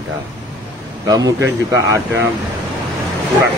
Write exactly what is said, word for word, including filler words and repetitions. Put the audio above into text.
Kemudian juga ada surat.